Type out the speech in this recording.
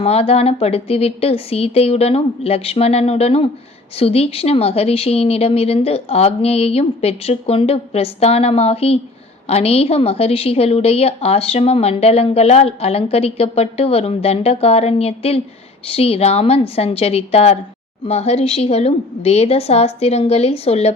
சமாதானப்படுத்திவிட்டு சீதையுடனும் லக்ஷ்மணனுடனும் சுதீக்ஷ்ண மகரிஷியினிடமிருந்து ஆக்ஞையையும் பெற்றுக்கொண்டு பிரஸ்தானமாகி அநேக மகரிஷிகளுடைய ஆசிரம மண்டலங்களால் அலங்கரிக்கப்பட்டு வரும் தண்டகாரண்யத்தில் ஸ்ரீ ராமன் சஞ்சரித்தார். மகரிஷிகளும் வேத சாஸ்திரங்களில் சொல்ல.